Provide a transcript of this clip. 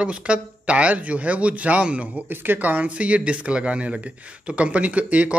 उसका टायर जो है वो जाम न हो, इसके कारण से ये डिस्क लगाने लगे। तो कंपनी को एक।